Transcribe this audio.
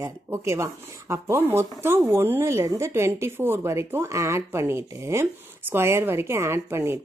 ஓகேவா? அப்போ மொத்தம் 1லேருந்து 24 வரைக்கும் ஆட் பண்ணிட்டு, ஸ்கொயர் வரைக்கும் ஆட் பண்ணிட்டு.